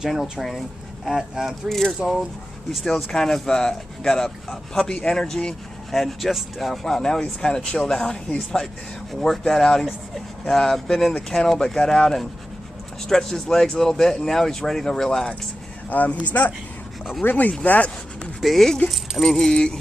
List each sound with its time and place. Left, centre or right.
0.0 s speech: centre
1.7 s speech: centre
9.2 s speech: centre
15.9 s speech: left
17.6 s a sound: left
18.4 s speech: centre